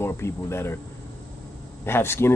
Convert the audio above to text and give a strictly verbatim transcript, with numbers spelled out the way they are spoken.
More people that are have skin.